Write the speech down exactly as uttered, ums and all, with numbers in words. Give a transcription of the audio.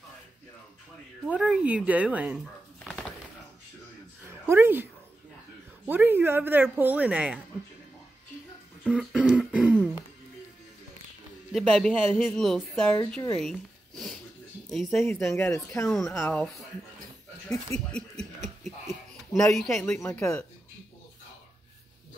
What are you doing? What are you, what are you over there pulling at? The baby had his little surgery. You see he's done got his cone off. No, you can't lick my cup.